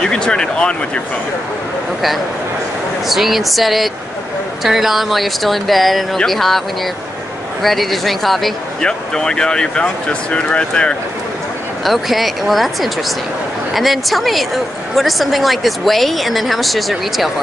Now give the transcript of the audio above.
You can turn it on with your phone. Okay. So you can set it, turn it on while you're still in bed, and it'll be hot when you're ready to drink coffee? Yep. Don't want to get out of your bunk, just do it right there. Okay. Well, that's interesting. And then tell me, what does something like this weigh, and then how much does it retail for?